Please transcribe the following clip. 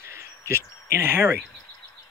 Just in a hurry.